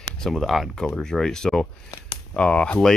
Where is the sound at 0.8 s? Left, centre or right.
Centre.